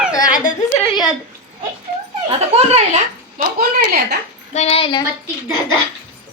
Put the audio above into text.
आता दुसरं शोध. आता कोण राहिला मग? कोण राहिले आता? कोण राहिलं? प्रतीक दादा.